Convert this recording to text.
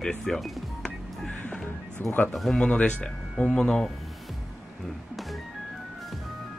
ですよ。すごかった。本物でしたよ。本物。うん。